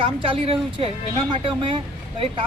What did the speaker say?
કામ ચાલી રહ્યું છે, એના માટે અમે એ કામ.